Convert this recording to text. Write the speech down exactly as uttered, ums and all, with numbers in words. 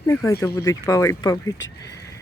Нехай то будуть пава і павич.